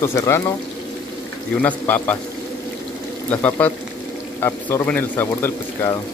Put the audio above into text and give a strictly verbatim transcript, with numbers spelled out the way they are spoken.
Serrano y unas papas. Las papas absorben el sabor del pescado.